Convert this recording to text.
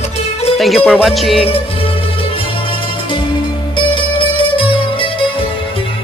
Thank you for watching.